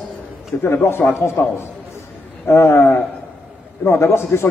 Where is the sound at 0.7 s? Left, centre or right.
Left.